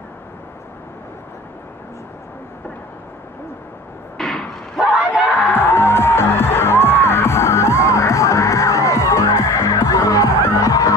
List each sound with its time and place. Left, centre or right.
4.2 s a sound: centre
4.7 s battle cry: centre
5.5 s music: left